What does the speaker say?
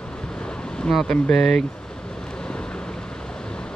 Nothing big.